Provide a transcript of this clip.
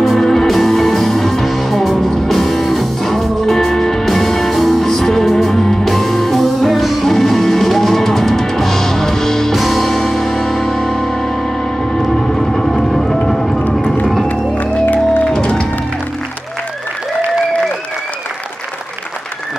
Hold, stir within one.